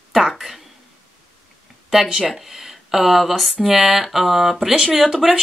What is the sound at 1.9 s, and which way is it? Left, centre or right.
Speech, centre.